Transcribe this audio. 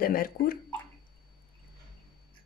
De mercur.